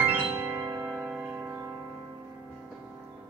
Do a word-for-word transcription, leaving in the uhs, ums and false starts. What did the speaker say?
(no speech)